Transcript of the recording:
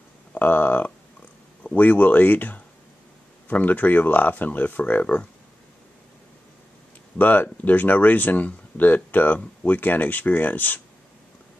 We will eat from the tree of life and live forever. But there's no reason that we can't experience